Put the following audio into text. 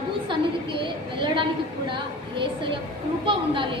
ప్రభు సన్నిధికి వెళ్ళడానికి కూడా యేసయ్య కృప ఉండాలి.